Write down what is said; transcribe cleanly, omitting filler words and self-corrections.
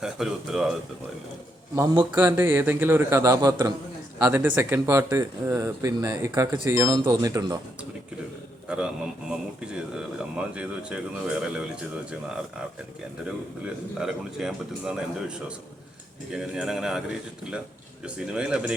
ഒരു ഉത്തരവാദിത്വം. മമ്മൂക്കാന്റെ ഏതെങ്കിലും ഒരു കഥാപാത്രം അതിന്റെ സെക്കൻഡ് പാർട്ട് പിന്നെ ഇക്കാക്ക് ചെയ്യണമെന്ന് തോന്നിയിട്ടുണ്ടോ? ഒരിക്കലും ഇല്ല. കാരണം മമ്മൂട്ടി ചെയ്ത്, അമ്മാവൻ ചെയ്ത് വെച്ചേക്കുന്നത് വേറെ ലെവലിൽ ചെയ്ത് വെച്ചേക്കുന്ന, എനിക്ക് എന്റെ ഒരു ഇതിൽ ആരെ കൊണ്ട് ചെയ്യാൻ പറ്റുന്നതാണ് എന്റെ വിശ്വാസം. ഞാനങ്ങനെ ആഗ്രഹിച്ചിട്ടില്ല. സിനിമയിൽ അഭിനയിക്കാൻ.